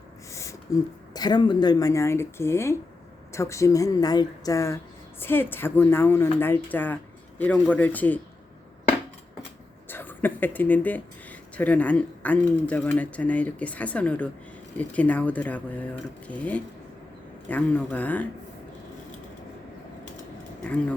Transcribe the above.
다른 분들 마냥 이렇게 적심한 날짜, 새 자구 나오는 날짜 이런 거를 적어놔야 되는데 저는 안 적어놨잖아요. 이렇게 사선으로 이렇게 나오더라고요. 이렇게 양로가.